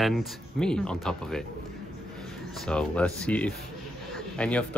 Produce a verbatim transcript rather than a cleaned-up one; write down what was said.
And me on top of it. So let's see if any of